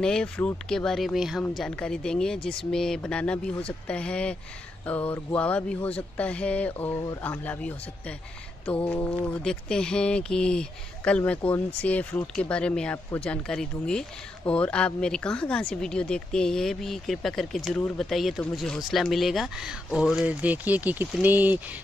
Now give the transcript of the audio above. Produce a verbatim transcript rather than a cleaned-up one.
नए फ्रूट के बारे में हम जानकारी देंगे, जिसमें बनाना भी हो सकता है और गुआवा भी हो सकता है और आंवला भी हो सकता है। तो देखते हैं कि कल मैं कौन से फ्रूट के बारे में आपको जानकारी दूंगी। और आप मेरे कहाँ कहाँ से वीडियो देखते हैं ये भी कृपया करके ज़रूर बताइए, तो मुझे हौसला मिलेगा। और देखिए कि कितनी।